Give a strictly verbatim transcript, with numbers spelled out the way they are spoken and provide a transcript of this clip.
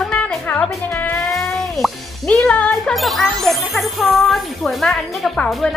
ข้างหน้าหน่อยค่ะว่าเป็นยังไง นี่เลยเครื่องสำอางเด็กนะคะทุกคน สวยมากอันนี้ในกระเป๋าด้วยนะ